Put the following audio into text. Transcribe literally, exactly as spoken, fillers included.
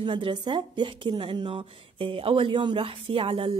المدرسة. بيحكي لنا إنه أول يوم راح فيه على.